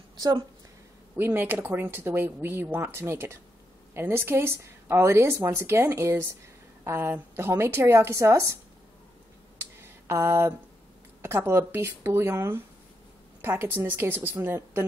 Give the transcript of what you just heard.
So we make it according to the way we want to make it. And in this case, all it is, once again, is the homemade teriyaki sauce, a couple of beef bouillon packets. In this case, it was from the